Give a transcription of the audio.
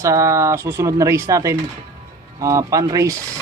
Sa susunod na race natin, pan race.